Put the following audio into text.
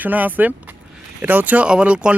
আছে। এটা হচ্ছে ওভারঅল।